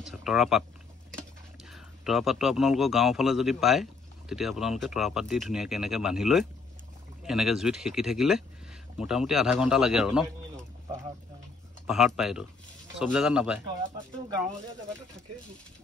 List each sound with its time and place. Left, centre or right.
0.0 s a man's voice: centre
11.8 s a man's voice: centre